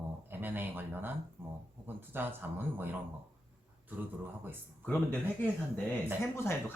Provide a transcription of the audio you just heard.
M&A 관련한 뭐 혹은 투자 자문 뭐 이런 거 두루두루 하고 있습니다. 그러면 근데 회계사인데 네. 세무사에도.